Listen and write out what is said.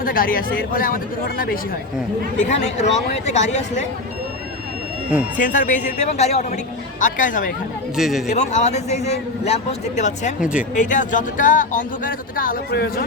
গাড়ি আসে, এর ফলে আমাদের দুর্ঘটনা বেশি হয়। এখানে রং ওয়েতে গাড়ি আসলে সেন্সার বেজে উঠবে এবং গাড়ি অটোমেটিক আটকায় যাবে এখানে। জি জি জি এবং আমাদের যে ল্যাম্পপোস্ট দেখতে পাচ্ছেন, এইটা যতটা অন্ধকারে যতটা আলো প্রয়োজন।